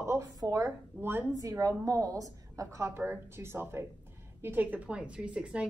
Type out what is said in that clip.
00410 moles of copper 2 sulfate. You take the 0.369